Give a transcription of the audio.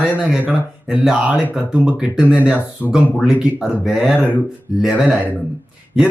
പറയുന്നത് കേൾക്കണം, എല്ലാ ആളി കത്തുമ്പോൾ കിട്ടുന്നതിന്റെ ആ സുഖം പുള്ളിക്ക് അത് വേറൊരു ലെവലായിരുന്നു.